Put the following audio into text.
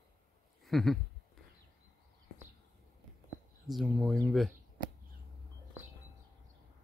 Zoom mawi ing ve.